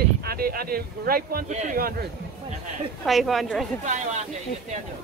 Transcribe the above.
And the ripe one for 300. 500. 500, you tell you.